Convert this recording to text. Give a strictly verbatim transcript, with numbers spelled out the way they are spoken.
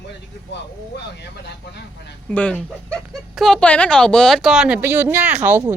เมื่อจะขึ้นว่าโอ้ยเอาแหมาดักก่อนนะพะนะ เบิ่ง คือว่าปล่อยมันออกเบิดก่อนให้ไปอยู่หน้าเขาผุน